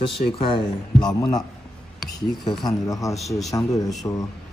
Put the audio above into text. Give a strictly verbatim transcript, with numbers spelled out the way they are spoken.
这是一块老木了，皮壳看来的话是相对来说。